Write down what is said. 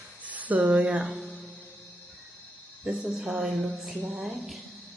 So yeah, this is how it looks like.